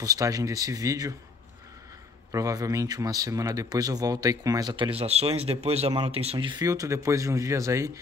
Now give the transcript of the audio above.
Postagem desse vídeo. Provavelmente uma semana depois eu volto aí com mais atualizações, depois da manutenção de filtro, depois de uns dias aí.